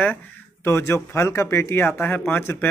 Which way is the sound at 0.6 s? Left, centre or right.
Left.